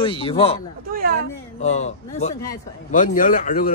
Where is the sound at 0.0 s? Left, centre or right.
Centre.